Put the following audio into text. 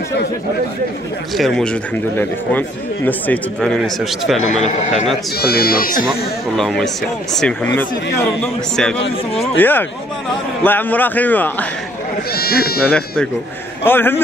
خير موجود الحمد لله. الاخوان الناس تيتبعونا ما ينساوش تفاعلوا معنا في القناة، خلينا بصمة واللهم يسر. السي محمد السي عبد ياك الله يعمرها خيمة. لا لا يخطيكم. محمد.